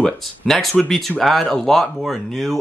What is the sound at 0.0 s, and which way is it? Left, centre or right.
Speech, centre.